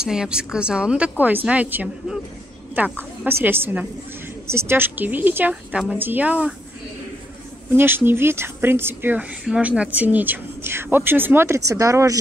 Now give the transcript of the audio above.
Я бы сказала. Ну, такой, знаете, ну, так, посредственно. Застежки видите, там одеяло. Внешний вид, в принципе, можно оценить. В общем, смотрится дороже.